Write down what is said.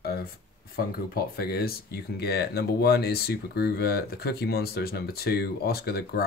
of Funko Pop figures. You can get number 1 is Super Groover, the Cookie Monster is number 2, Oscar the